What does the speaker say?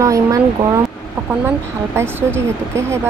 ইমান গৰম, অকণমান ভাল পাইছোঁ যিহেতুকে সেইবাবে।